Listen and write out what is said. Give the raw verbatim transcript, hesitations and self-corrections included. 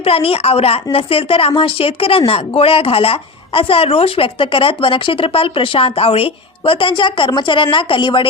प्राणी आवरा, नसेल तर आम्हा शेतकऱ्यांना गोळ्या घाला, असा रोष व्यक्त करत वनक्षेत्रपाल प्रशांत आवळे व त्यांच्या कर्मचाऱ्यांना कलिवडे.